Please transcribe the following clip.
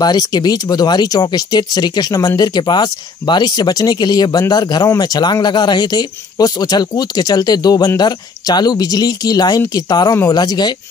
बारिश के बीच बुधवारी चौक स्थित श्री कृष्ण मंदिर के पास बारिश से बचने के लिए बंदर घरों में छलांग लगा रहे थे। उस उछल कूद के चलते दो बंदर चालू बिजली की लाइन की तारों में उलझ गए।